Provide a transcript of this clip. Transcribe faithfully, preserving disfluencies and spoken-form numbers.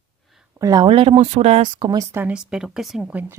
Hola, hola hermosuras, ¿cómo están? Espero que se encuentren.